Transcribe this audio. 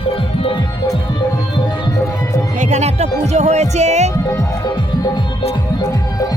এখানে একটা পুজো হয়েছে।